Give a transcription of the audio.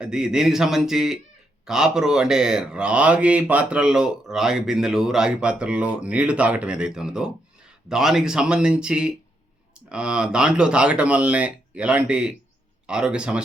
దీనికి సంబంధించి కాపరు అంటే రాగి పాత్రల్లో, రాగి బిందెలు, రాగి పాత్రల్లో నీళ్లు తాగటం ఏదైతే ఉన్నదో దానికి సంబంధించి దాంట్లో తాగటం వల్లనే ఎలాంటి ఆరోగ్య సమస్యలు.